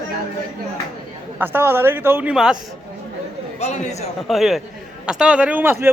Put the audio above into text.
আস্তা বাজারে কি তো উনি মাছ। হয়, হয়। আস্তা বাজারে ও মাছ লিয়া।